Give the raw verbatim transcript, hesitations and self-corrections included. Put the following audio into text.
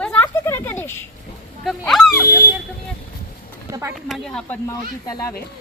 जाते का गणेश? कमी आहे, कमी आहे, कमी आहे. तर पाठीमागे हा पद्मावती तलाव आहे.